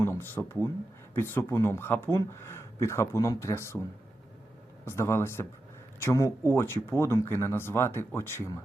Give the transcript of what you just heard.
Сопун, під сопуном хапун, під хапуном трясун. Здавалося б, чому очі подумки не назвати очима?